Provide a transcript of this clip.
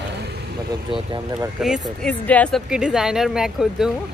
मतलब जो होते हैं हमने वर्कर इस ड्रेसअप की डिज़ाइनर मैं खुद हूँ।